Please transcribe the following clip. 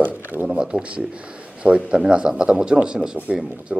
魚沼徳市、そういった皆さん、またもちろん市の職員ももちろん。